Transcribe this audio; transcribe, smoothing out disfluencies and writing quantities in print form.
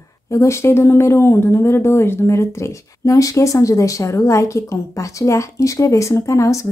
Eu gostei do número 1, do número 2, do número 3. Não esqueçam de deixar o like, compartilhar e inscrever-se no canal se